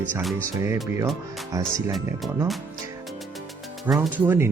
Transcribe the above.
ချာလေးဆွဲပြီးတော့စီးလိုက်မယ်ပေါ့နော်။ Round 2အနေ